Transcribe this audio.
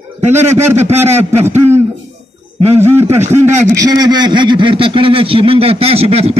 د لر او بر دپاره پښتون منظور پښتین راجګ شوی دی، غږ یې پورته کړی دی چې موږ او تاسو باید.